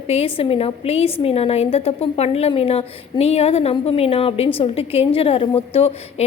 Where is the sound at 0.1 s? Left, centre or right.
Left.